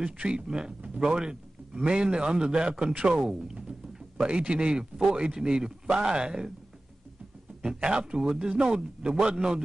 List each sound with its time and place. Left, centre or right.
0.2 s a man's voice: right
7.6 s a man's voice: right